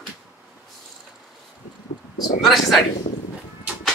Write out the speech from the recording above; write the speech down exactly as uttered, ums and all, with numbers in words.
सुंदर अशी साडी.